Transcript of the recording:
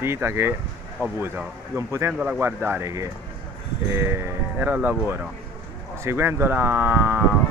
Che ho avuto, non potendola guardare, che era al lavoro, seguendola.